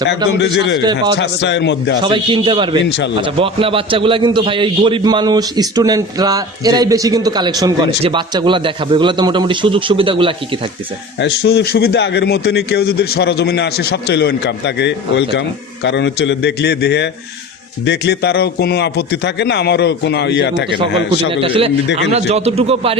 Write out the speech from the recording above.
একদম মোটামুটি সাশ্রয়ে পাওয়া যাবে তো? সাশ্রয়ের মধ্যে আছে। সবাই কিনতে পারবে ইনশাল্লাহ। আচ্ছা, বকনা বাচ্চাগুলা কিন্তু ভাই এই গরিব মানুষ, স্টুডেন্টরা এরাই বেশি কিন্তু কালেকশন করে। যে বাচ্চাগুলা দেখাবো এগুলা তো মোটামুটি সুযোগ সুবিধাগুলা কি কি থাকতেছে? সুযোগ সুবিধা আগের মতনই, কেউ যদি সরজমিনে আসে সবচেয়ে welcome, তাকে welcome. কারণ হচ্ছে দেখলে দেহে দেখলে তারও কোনো আপত্তি থাকে না, আমারও কোনো ইয়া থাকে না। সকল খুঁটিনাটি আসলে আমরা দেখে নিচ্ছে। যতটুকু পারি।